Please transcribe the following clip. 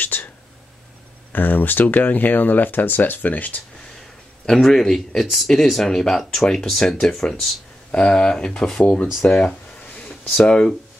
And we're still going here on the left hand side, that's finished. And really, it is only about 20% difference in performance there. So.